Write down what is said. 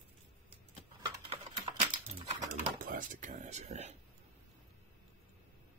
Let's get our little plastic guys here.